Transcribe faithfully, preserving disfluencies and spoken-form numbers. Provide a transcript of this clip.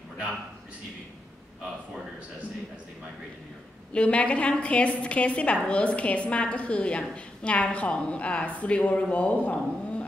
We're not receiving uh, foreigners as they as they migrate into Europe. หรือแม้กระทั่งเคสเคสที่แบบ worst case มากก็คืออย่างงานของ Studio Revolt ของ